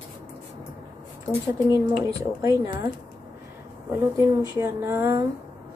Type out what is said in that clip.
Kung sa tingin mo is okay na, balutin mo siya ng